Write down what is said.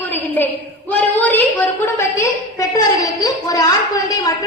கூறுகின்றேன். ஒரு ஊரில் ஒரு குடும்பத்தில் பெற்றோர்களுக்கு ஒரு ஆண் குழந்தை மற்றும்